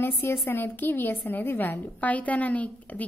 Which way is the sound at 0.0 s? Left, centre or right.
Left.